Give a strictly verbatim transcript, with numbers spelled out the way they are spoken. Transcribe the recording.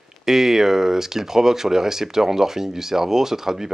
Et euh, ce qu'il provoque sur les récepteurs endorphiniques du cerveau se traduit